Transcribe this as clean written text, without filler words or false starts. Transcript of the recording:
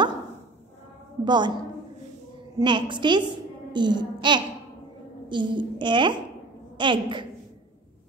Ball. Next is E A. E A, egg.